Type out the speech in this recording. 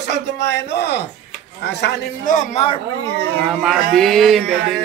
To my ano, son-in-law, Marvin. Ah, Marvin, pwede.